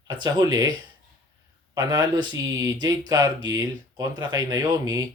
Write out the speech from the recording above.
At sa huli, panalo si Jade Cargill kontra kay Naomi.